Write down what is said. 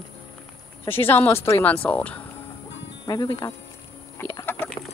So she's almost 3 months old. Maybe we got, yeah.